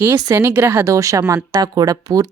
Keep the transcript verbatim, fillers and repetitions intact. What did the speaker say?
శనిగ్రహ దోషం అంతా కూడా పూర్తి.